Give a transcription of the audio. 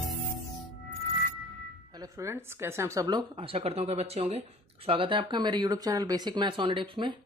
Hello students, कैसे हैं आप सब लोग? आशा करता हूँ कि अच्छे होंगे। स्वागत है आपका मेरे YouTube channel basic maths on tips में।